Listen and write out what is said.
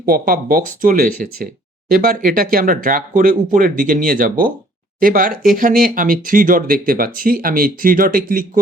Pop up box চলে এসেছে। এবার এটাকে আমরা ড্রাগ করে উপরের দিকে নিয়ে যাব। এবার এখানে আমি থ্রি ডট দেখতে পাচ্ছি, আমি এই থ্রি ডটে ক্লিক।